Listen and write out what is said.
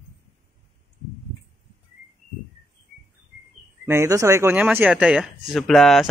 Nah, itu selekonya masih ada ya di sebelah.